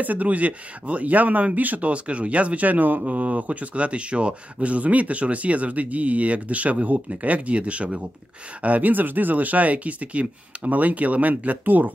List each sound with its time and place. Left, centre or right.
0.0 s speech: right
8.6 s speech: right